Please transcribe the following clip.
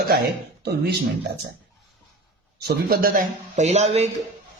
आहे तो 20 मिनिटाचा आहे. सोपी पद्धत आहे. पहिला वेग.